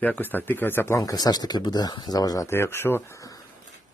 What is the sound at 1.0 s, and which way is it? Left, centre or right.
Speech, left.